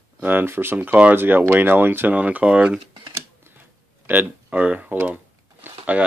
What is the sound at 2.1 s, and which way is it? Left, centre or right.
Speech, right.